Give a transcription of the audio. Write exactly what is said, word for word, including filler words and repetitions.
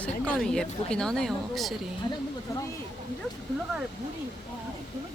색감이 예쁘긴 하네요, 확실히. 이렇게 굴러갈 물이.